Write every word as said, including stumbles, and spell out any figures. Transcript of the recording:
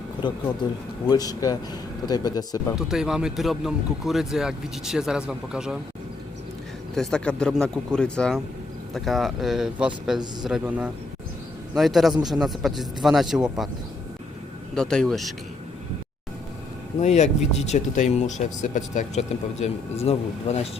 Krokodyl, łyżkę. Tutaj będę sypał. Tutaj mamy drobną kukurydzę, jak widzicie, zaraz wam pokażę. To jest taka drobna kukurydza, taka y, wospę zrobiona. No i teraz muszę nasypać z dwanaście łopat do tej łyżki. No i jak widzicie, tutaj muszę wsypać, tak jak przedtem powiedziałem, znowu dwanaście.